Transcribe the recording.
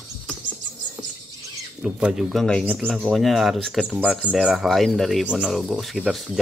Lupa juga, nggak inget lah, pokoknya harus ke tempat, ke daerah lain dari Ponorogo sekitar